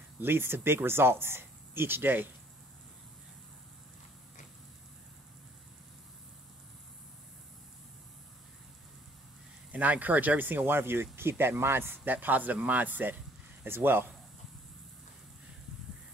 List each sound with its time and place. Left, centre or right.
0.2 s speech: right
0.8 s speech: right
9.7 s speech: right
10.7 s speech: right
13.7 s speech: right